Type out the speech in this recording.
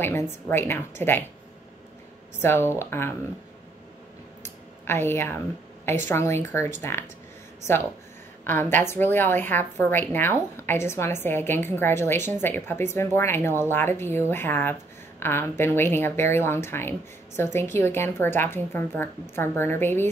Appointments right now, today. So I strongly encourage that. So that's really all I have for right now. I just want to say again, congratulations that your puppy's been born. I know a lot of you have been waiting a very long time. So thank you again for adopting from Berner Babies.